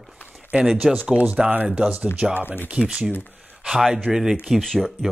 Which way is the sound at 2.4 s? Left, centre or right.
Left.